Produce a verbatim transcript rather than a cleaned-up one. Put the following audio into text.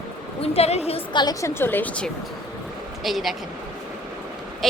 উইন্টারের huge collection চলে এসেছে। এই যে দেখেন।